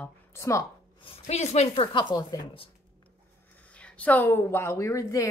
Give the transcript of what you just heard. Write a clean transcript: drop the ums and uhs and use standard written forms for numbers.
Small. We just went for a couple of things. So while we were there,